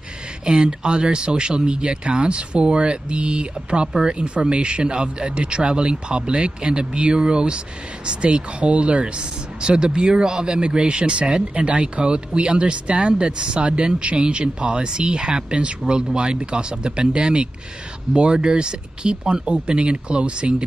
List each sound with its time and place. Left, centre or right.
0.5 s speech: right